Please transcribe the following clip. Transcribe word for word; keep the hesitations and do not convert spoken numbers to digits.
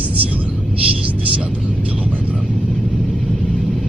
Цілих шість десятих кілометра.